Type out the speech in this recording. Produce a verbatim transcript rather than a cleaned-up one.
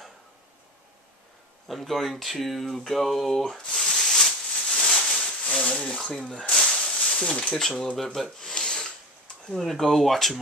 I'm going to go. Uh, I need to clean the clean the kitchen a little bit, but I'm gonna go watch a movie.